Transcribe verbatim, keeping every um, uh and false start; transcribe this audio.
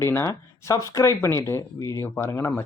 அப்படின்னா சப்ஸ்கிரைப் பண்ணிவிட்டு வீடியோ பாருங்கள். நம்ம.